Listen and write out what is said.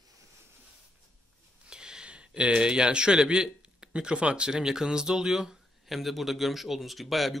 Yani şöyle bir mikrofon arkadaşlar hem yakınınızda oluyor hem de burada görmüş olduğunuz gibi bayağı büyük.